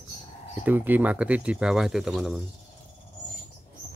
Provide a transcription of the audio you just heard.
Itu Ki Maketi di bawah itu teman-teman.